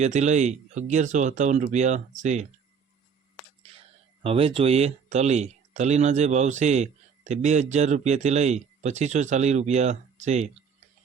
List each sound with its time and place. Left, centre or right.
0.0 s speech: right
4.2 s speech: right